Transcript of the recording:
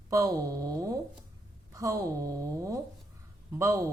पौ, फौ, बौ.